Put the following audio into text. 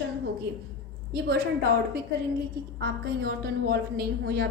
होगी। ये person doubt भी करेंगे कि आप कहीं और तो इन्वॉल्व नहीं हो या।